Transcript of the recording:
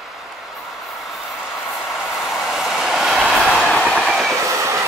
(no speech)